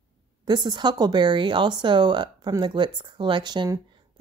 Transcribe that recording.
This is Huckleberry, also from the Glitz collection.